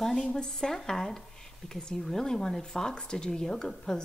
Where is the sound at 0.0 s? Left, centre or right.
Centre.